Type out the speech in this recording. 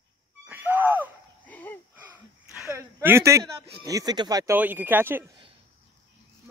You think if I throw it, you could catch it?